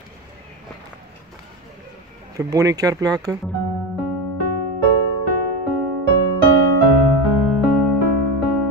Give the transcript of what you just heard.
Pe bune chiar pleacă?